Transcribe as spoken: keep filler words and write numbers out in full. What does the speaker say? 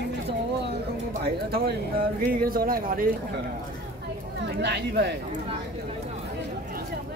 Số không bảy thôi, ghi cái số này vào đi. Đánh lại đi về.